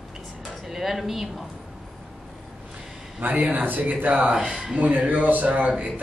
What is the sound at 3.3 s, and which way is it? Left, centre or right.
Speech, right.